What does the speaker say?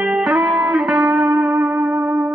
(no speech)